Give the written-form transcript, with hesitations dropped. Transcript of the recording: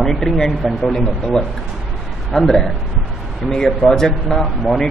Monitoring and controlling of the work. ಅಂದರೆ ನಿಮಗೆ ಪ್ರಾಜೆಕ್ಟ್ನ.